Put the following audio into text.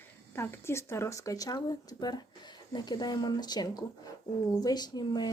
Так, тісто розкачали, тепер накидаємо начинку. У вишні ми.